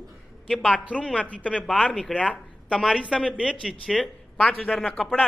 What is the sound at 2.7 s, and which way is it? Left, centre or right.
Speech, centre.